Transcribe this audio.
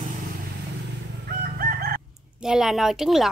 Đây là nồi trứng lộn.